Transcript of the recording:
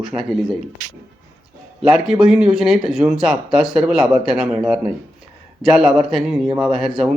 घोषणा केली जाईल. लाडकी बहीण योजनेत जूनचा हप्ता सर्व लाभार्थ्यांना मिळणार नाही. ज्या लाभार्थ्यांनी नियमाबाहेर जाऊन.